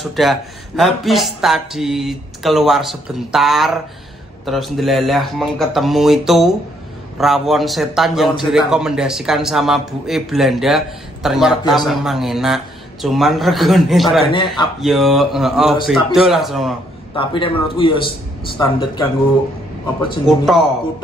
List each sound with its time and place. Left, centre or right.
0.0 s a man's voice: centre
14.2 s a man's voice: centre
14.8 s a man's voice: centre
17.1 s a man's voice: centre